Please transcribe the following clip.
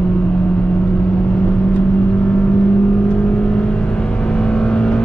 (no speech)